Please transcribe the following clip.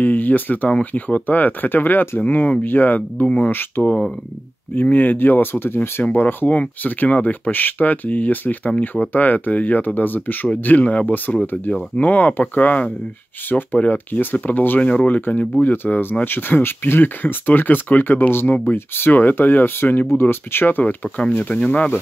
И если там их не хватает, хотя вряд ли, но я думаю, что, имея дело с вот этим всем барахлом, все-таки надо их посчитать, и если их там не хватает, я тогда запишу отдельно и обосру это дело. Ну а пока все в порядке. Если продолжения ролика не будет, значит, шпилек столько, сколько должно быть. Все, это я все не буду распечатывать, пока мне это не надо.